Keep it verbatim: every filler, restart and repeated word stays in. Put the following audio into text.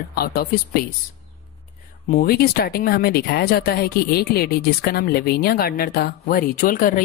Out of space. Movie की starting में हमें दिखाया जाता है कि एक लेडी जिसका नाम लेवेनिया गार्डनर था, वह रिचुअल कर रही।